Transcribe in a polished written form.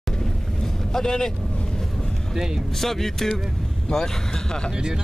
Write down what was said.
Hi, Danny. Dave. What's up, YouTube? What?